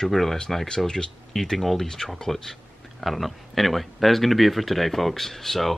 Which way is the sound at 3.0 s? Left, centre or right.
Centre.